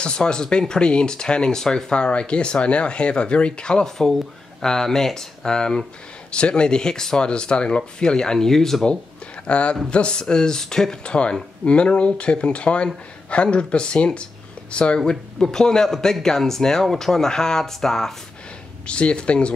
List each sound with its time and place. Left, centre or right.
0.0 s speech: centre
9.5 s speech: left
15.0 s speech: centre
18.9 s speech: left